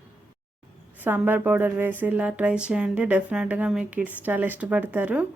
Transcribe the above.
Sambar powder వేసి ఇలా try చేయండి. డెఫినెట్గా మీ కిడ్స్ చాలా ఇష్టపడతారు.